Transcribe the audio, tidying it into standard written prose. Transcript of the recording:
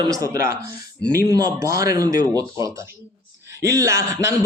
ಸ್ತೋತ್ರ, ನಿಮ್ಮ ಭಾರಗಳನ್ನು ದೇವರು ಹೊತ್ಕೊಳ್ತಾನೆ. ಇಲ್ಲ, ನನ್ನ.